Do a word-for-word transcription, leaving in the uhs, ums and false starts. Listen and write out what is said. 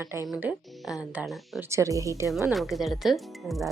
ടൈമിൽ എന്താണ് ഒരു ചെറിയ ഹീറ്റ് വരുമ്പോൾ നമുക്കിതെടുത്ത് എന്താ.